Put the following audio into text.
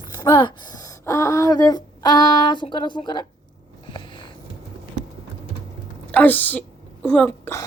아, 내, 손가락, 손가락. 아씨, 후양.